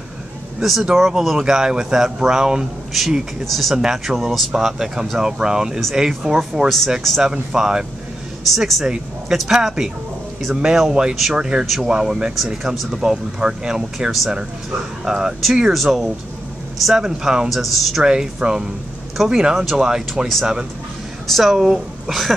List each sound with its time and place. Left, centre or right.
0.6 s speech: centre
3.4 s speech: centre
8.5 s speech: centre
8.8 s speech: centre
11.6 s speech: centre
11.9 s speech: centre
17.5 s speech: centre
18.0 s speech: centre
21.3 s speech: centre